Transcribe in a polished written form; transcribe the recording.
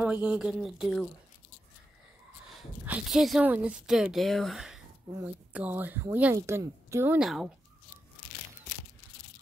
What are you gonna do? I just don't want to stay there. Oh my god, what are you gonna do now?